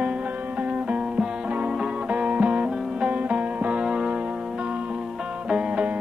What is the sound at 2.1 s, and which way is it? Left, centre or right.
Music, right.